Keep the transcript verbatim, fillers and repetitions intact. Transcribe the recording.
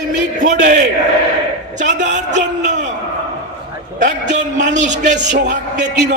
মিটফোর্ডে চাঁদার জন্য একজন মানুষকে, সোহাগকে কিভাবে।